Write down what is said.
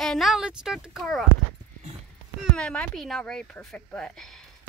And now let's start the car up. It might be not very perfect, but.